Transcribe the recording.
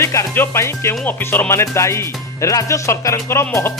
କାର୍ଯ୍ୟ ପାଇଁ କେଉଁ ଅଫିସରମାନେ ଦାୟୀ? ରାଜ୍ୟ ସରକାରଙ୍କର ମହତ୍ତ୍ୱ।